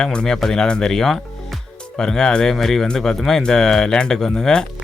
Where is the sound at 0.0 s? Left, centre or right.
Left.